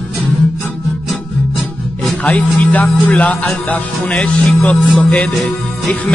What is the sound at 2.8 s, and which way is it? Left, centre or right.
Music, centre.